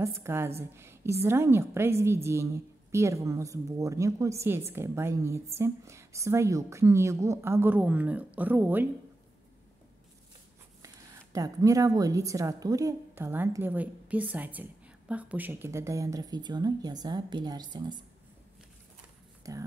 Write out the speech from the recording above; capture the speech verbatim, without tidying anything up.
Рассказы. Из ранних произведений первому сборнику «Сельской больницы», свою книгу, огромную роль так, в мировой литературе талантливый писатель. Bax, bu şəkildə dayandırıb videonu yaza bilərsiniz.